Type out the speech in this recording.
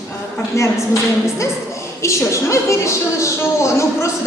Партнером з музеєм мистецтв. І що ж, ми вирішили, що ну просто.